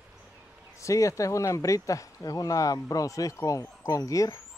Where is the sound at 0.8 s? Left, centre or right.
Left.